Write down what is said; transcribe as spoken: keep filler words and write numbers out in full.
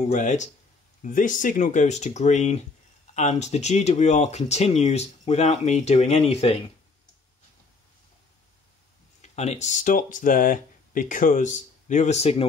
Red, this signal goes to green, and the G W R continues without me doing anything. And it stopped there because the other signal